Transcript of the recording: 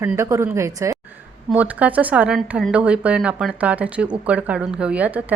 थंड करून घ्यायचं आहे. मोदकाचं सारण थंड होईपर्यंत आपण आता त्याची उकड काढून घेऊया. तर.